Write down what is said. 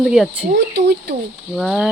দিকে যাচ্ছি? তুই।